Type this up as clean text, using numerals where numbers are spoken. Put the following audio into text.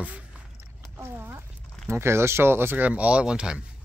A lot. Okay, let's look at them all at one time.